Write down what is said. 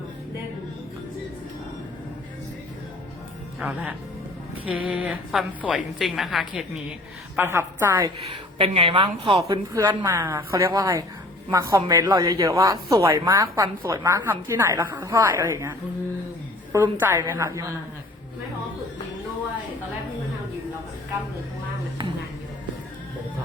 แน่น เอาละโอเคฟันสวยจริง ๆ นะคะ เคสนี้ประทับใจเป็นไงบ้างพอเพื่อนๆมาเขาเรียกว่าอะไรมาคอมเมนต์เราเยอะๆว่าสวยมากฟันสวยมากทำที่ไหนราคาเท่าไหร่อะไรอย่างเงี้ย ปลื้ม ปลื้มใจไหมคะพี่มะนาว ไม่เพราะว่าฝึกยิ้มด้วย ตอนแรกพี่มะนาวยิ้มแล้วแบบกล้ามเนื้อข้างล่างมันทำงานเยอะ โบท็